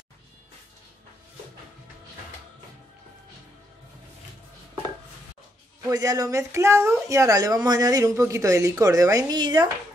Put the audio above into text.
Pues ya lo he mezclado y ahora le vamos a añadir un poquito de licor de vainilla.